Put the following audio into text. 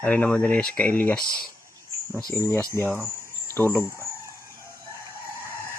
Ari naman diri si ka Elias. Mas Elias diya tulog.